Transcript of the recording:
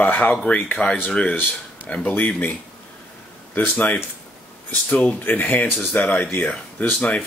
How great Kizer is, and believe me, this knife still enhances that idea. This knife